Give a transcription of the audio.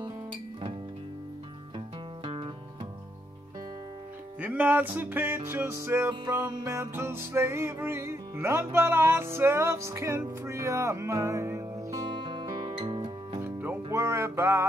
Emancipate yourself from mental slavery. None but ourselves can free our minds. Don't worry about